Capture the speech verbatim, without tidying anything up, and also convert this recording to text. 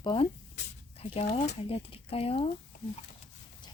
번 가격 알려드릴까요? 음.